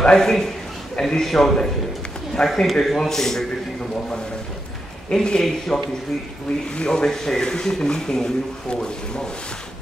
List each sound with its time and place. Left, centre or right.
0.0 s speech: centre
5.1 s speech: centre